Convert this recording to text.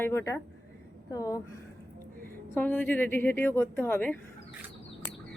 ভাইফোঁটা। তো সমস্ত কিছু রেডি সেডিও করতে হবে।